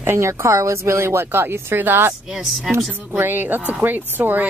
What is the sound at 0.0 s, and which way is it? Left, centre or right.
Speech, right.